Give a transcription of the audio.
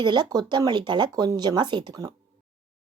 இதில் கொத்தமல்லி தழை கொஞ்சமாக சேர்த்துக்கணும்.